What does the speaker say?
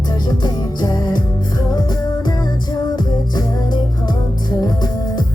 เธอฉันมีใจเฝ้ารอหน้าจอเพื่อจะได้พบเธอ